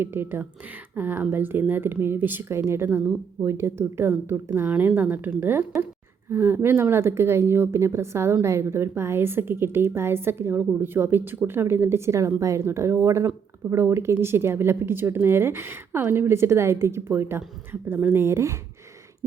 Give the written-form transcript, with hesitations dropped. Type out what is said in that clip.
കിട്ടി കേട്ടോ. അമ്പലത്തിൽ നിന്ന് തിരുമേനി വിഷു കഴിഞ്ഞിട്ട് തന്നു പോയിട്ട് തൊട്ട് നാണയം തന്നിട്ടുണ്ട്. പിന്നെ നമ്മളതൊക്കെ കഴിഞ്ഞു. പിന്നെ പ്രസാദം ഉണ്ടായിരുന്നു കേട്ടോ. ഒരു പായസമൊക്കെ കിട്ടി. പായസമൊക്കെ ഞങ്ങൾ കുടിച്ചു. അപ്പോൾ ഇച്ചുകൂട്ടൻ അവിടെ നിന്നിട്ട് ഇച്ചിരി അളമ്പായിരുന്നു കേട്ടോ. അവർ ഓടണം. അപ്പോൾ ഇവിടെ ഓടിക്കഴിഞ്ഞ് ശരിയാവില്ല. അപ്പോൾ ഇച്ചുകൂട്ടൻ നേരെ അവനെ വിളിച്ചിട്ട് താഴത്തേക്ക് പോയിട്ടോ. അപ്പോൾ നമ്മൾ നേരെ.